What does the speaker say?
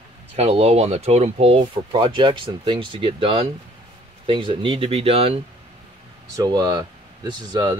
It's kind of low on the totem pole for projects and things to get done, things that need to be done. So this is